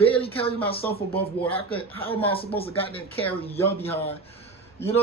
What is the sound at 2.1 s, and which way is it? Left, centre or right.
Speech, centre.